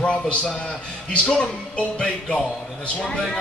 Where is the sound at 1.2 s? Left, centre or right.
Centre.